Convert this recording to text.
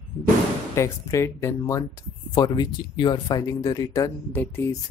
Tax bracket, then month for which you are filing the return, that is.